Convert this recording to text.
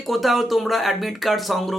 কোথাও তোমরা admit card সংগ্রহ।